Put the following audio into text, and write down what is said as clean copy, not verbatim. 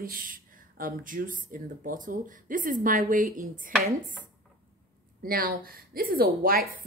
Juice in the bottle. This is My Way Intense. Now, this is a white